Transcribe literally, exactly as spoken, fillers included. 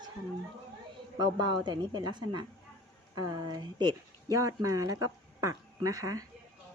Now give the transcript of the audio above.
ชัน เบาๆ แต่นี่เป็นลักษณะ เเด็ดยอดมาแล้วก็ปักนะคะ